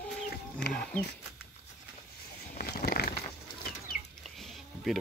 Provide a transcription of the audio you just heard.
A bit